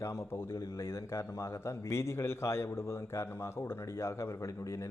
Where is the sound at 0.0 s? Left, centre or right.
Left.